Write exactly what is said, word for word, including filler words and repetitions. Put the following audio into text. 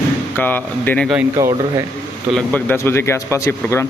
का देने का इनका ऑर्डर है। तो लगभग दस बजे के आसपास ये प्रोग्राम।